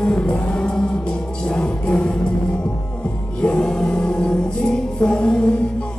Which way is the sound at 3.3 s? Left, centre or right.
Centre.